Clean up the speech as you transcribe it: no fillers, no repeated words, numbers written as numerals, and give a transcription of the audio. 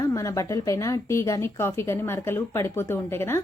మన బట్టల పైన టీ గానీ కాఫీ గానీ మరకలు పడిపోతూ ఉంటాయి కదా.